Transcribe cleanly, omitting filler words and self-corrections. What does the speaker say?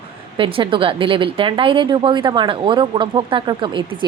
Pension തുക നിലവിൽ 2000 രൂപ വീതമാണ് ഓരോ ഗുണഭോക്താക്കൾക്കും എത്തിച്ചേരുന്നത്.